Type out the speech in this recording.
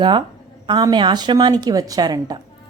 ఆమె ఆశ్రమానికి వచ్చారంట.